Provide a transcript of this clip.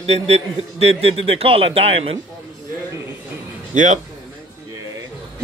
They call a diamond. Yep. Yeah.